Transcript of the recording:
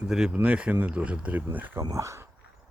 Дрібних і не дуже дрібних комах.